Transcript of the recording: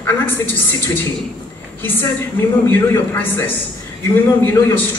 And asked me to sit with him. He said, "Me mom, you know you're priceless. You, me mom, you know you're